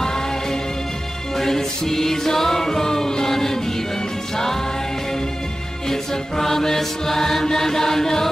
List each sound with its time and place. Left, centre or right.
0.0 s music: centre
5.9 s mantra: centre